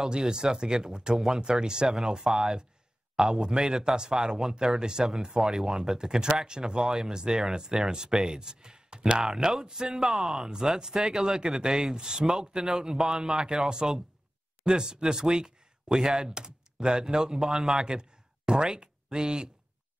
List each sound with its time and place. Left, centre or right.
0.0 s speech: right
1.1 s speech: centre
1.4 s speech: right
9.9 s speech: centre
10.4 s speech: right